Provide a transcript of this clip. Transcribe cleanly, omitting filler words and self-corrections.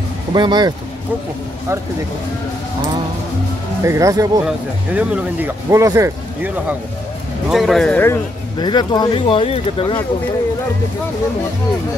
¿Cómo se llama esto? Coco, arte de coco. Ah, gracias vos. Gracias. Que Dios me lo bendiga. ¿Vos lo haces? Yo los hago. Muchas gracias. Dile a tus amigos ahí que te vengan a comprar. Miren el arte que tenemos aquí.